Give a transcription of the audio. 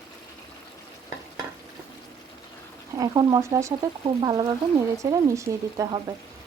এখন মশলার সাথে খুব ভালোভাবে নেড়েচেড়ে মিশিয়ে দিতে হবে।